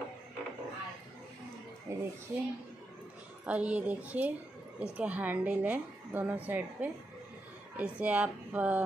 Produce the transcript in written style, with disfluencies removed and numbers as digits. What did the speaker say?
ये देखिए, और ये देखिए इसका हैंडल है दोनों साइड पे। इसे आप।